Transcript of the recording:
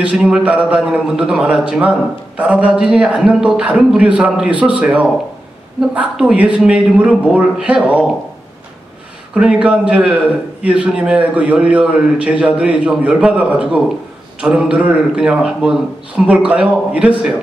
예수님을 따라다니는 분들도 많았지만 따라다니지 않는 또 다른 부류의 사람들이 있었어요. 근데 막 또 예수님의 이름으로 뭘 해요. 그러니까 이제 예수님의 그 열렬 제자들이 좀 열받아가지고 저놈들을 그냥 한번 손볼까요? 이랬어요.